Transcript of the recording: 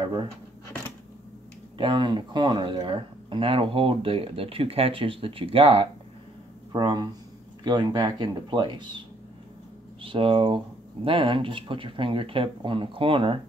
Down in the corner there, and that'll hold the two catches that you got from going back into place. So then just put your fingertip on the corner.